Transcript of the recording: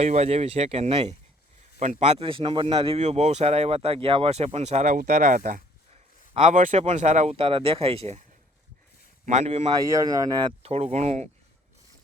વાવવા જેવી છે કે નહીં. પણ 35 નંબરના રિવ્યૂ બહુ સારા આવ્યા હતા. ગયા વર્ષે પણ સારા ઉતારા હતા, આ વર્ષે પણ સારા ઉતારા દેખાય છે. માંડવીમાં ઈયળ અને થોડું ઘણું.